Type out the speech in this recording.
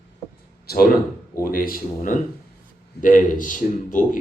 저는 오네시모는 내 신복이.